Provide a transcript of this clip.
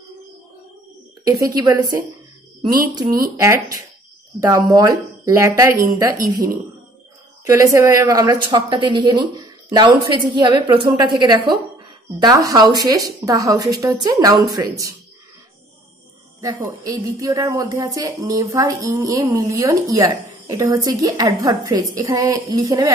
এফে কি বলেছে? Meet me at the mall later in the evening. চলে এসে এবার আমরা ছকটাতে লিখে নিই। নাউন ফ্রেজে কি হবে? প্রথমটা থেকে দেখো, the houses, the হাউসেসটা হচ্ছে নাউন ফ্রেজ। দেখো, এই দ্বিতীয়টার মধ্যে আছে never in a million year, এটা হচ্ছে কি অ্যাডভার্ব ফ্রেজ। এখানে লিখে নেবে।